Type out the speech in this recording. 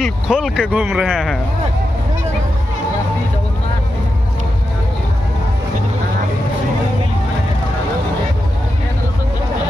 खोल के घूम रहे हैं।